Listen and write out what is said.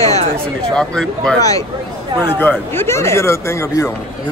Don't taste any chocolate, but pretty good. You did it. Let me get a thing of you.